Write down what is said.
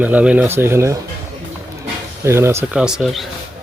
Melamine আছে এখানে, এখানে আছে কাঁচের।